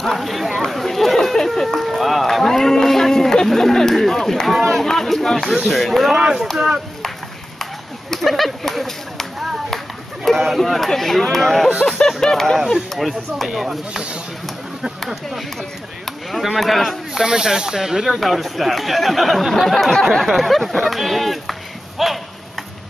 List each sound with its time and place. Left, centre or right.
0.2 s chatter: centre
2.4 s speech: centre
3.9 s run: centre
4.6 s a sound: centre
5.5 s speech: centre
6.1 s speech: centre
8.1 s a sound: centre
10.2 s speech: centre
12.2 s speech: centre
13.5 s speech: centre
16.1 s speech: centre
17.2 s speech: centre